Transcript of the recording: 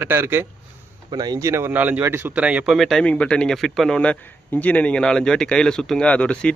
கரெக்டாக இருக்குது. இப்போ நான் இன்ஜினை ஒரு 4-5 வாட்டி சுற்றுறேன். எப்போவுமே டைமிங் பெல்ட்டை நீங்கள் ஃபிட் பண்ணோன்னே இன்ஜினை நீங்கள் 4-5 வாட்டி கையில் சுற்றுங்க. அதோட சீட்.